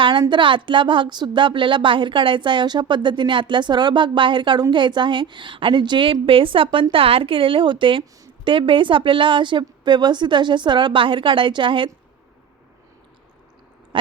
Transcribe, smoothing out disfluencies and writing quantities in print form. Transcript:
त्यानंतर आतला भागसुद्धा आपल्याला बाहेर काढायचा आहे. अशा पद्धतीने आतला सरळ भाग बाहेर काढून घ्यायचा आहे आणि जे बेस आपण तयार केलेले होते ते बेस आपल्याला असे व्यवस्थित असे सरळ बाहेर काढायचे आहेत.